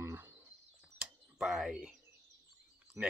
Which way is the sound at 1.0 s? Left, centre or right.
Centre.